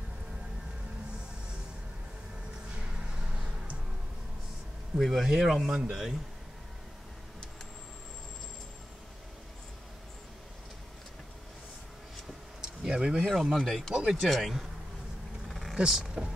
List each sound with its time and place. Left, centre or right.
4.9 s speech: centre
12.6 s a sound: centre
13.3 s speech: centre
13.6 s speech: centre
15.4 s a sound: centre
15.7 s speech: centre